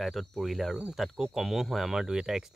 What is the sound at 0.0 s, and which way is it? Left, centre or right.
Speech, centre.